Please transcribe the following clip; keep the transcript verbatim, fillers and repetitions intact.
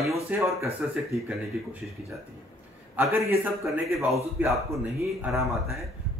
से और कसरत से ठीक करने की कोशिश की जाती है। अगर ये सब करने के बावजूद भी आपको नहीं आराम आता है।